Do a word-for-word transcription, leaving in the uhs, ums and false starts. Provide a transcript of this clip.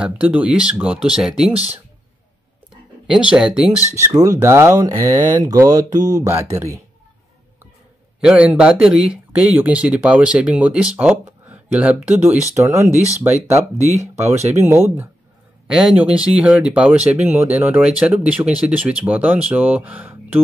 Have to do is go to settings. In settings, scroll down and go to battery. Here in battery, okay, you can see the power saving mode is off. You'll have to do is turn on this by tap the power saving mode. And you can see here the power saving mode, and on the right side of this you can see the switch button. So to